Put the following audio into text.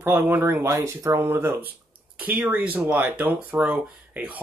Probably wondering, why ain't you throwing one of those? Key reason why I don't throw a